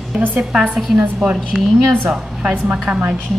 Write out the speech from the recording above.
Você passa aqui nas bordinhas, ó, faz uma camadinha.